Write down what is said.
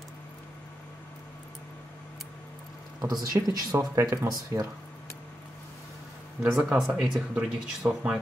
Водозащита часов 5 атмосфер. Для заказа этих и других часов.